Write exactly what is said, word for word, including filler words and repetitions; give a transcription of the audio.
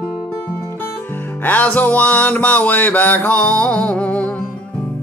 As I wind my way back home.